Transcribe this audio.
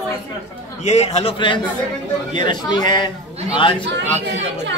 ये hello friends, ये रश्मि है। आज आखिरी का बर्थडे।